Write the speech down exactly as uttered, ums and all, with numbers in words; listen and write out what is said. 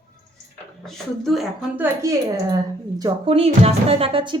শুধু এখন তো আর কি, যখনই রাস্তায় তাকাচ্ছি।